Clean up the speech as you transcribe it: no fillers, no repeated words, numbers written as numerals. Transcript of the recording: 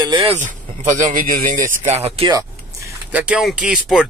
Beleza? Vamos fazer um videozinho desse carro aqui, ó. Esse aqui é um Kia Sportage.